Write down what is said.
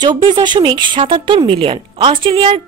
24.77 million. অস্ট্রেলিয়ার।